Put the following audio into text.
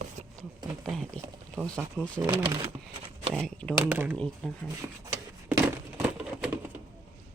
ตกไปแตกอีก โทรศัพท์เพิ่งซื้อใหม่ แตกอีกโดนบ่นอีกนะคะ